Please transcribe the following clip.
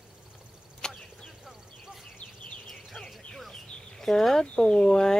Good boy.